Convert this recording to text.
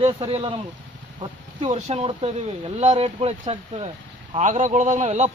ಸರಿಯಲ್ಲ ನಮ್ಗೆ. ಪ್ರತಿ ವರ್ಷ ನೋಡ್ತಾ ಇದೀವಿ, ಎಲ್ಲ ರೇಟ್ಗಳು ಹೆಚ್ಚಾಗ್ತವೆ. ಆಗ್ರಾಗೊಳದಾಗ ನಾವೆಲ್ಲ.